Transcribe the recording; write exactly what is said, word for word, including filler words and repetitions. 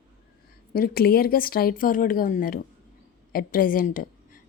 మీరు క్లియర్గా, స్ట్రైట్ ఫార్వర్డ్గా ఉన్నారు ఎట్ ప్రెజెంట్.